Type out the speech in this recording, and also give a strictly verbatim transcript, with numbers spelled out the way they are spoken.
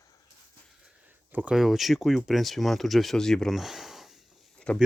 Поки я очікую, в принципі, у мене тут вже все зібрано.